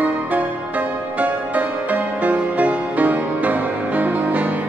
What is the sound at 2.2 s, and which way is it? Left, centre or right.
Music, right.